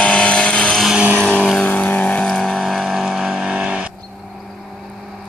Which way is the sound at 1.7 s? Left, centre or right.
Left.